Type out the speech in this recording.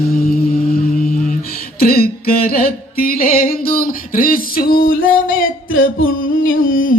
തൃക്കരത്തിലേന്തും തൃശൂലമെത്ര പുണ്യം.